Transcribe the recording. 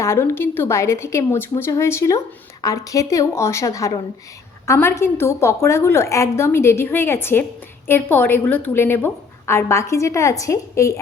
দারুণ কিন্তু বাইরে থেকে মুচমুচে হয়েছিল আর খেতেও অসাধারণ। আমার কিন্তু পকোড়াগুলো একদমই রেডি হয়ে গেছে। এরপর এগুলো তুলে নেব, আর বাকি যেটা আছে এই।